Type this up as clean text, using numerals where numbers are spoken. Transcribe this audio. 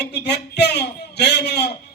ಒಂದು ದೊಡ್ಡ ಜಯವ.